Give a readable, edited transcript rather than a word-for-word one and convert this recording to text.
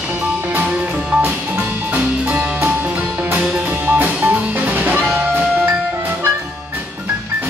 (no speech)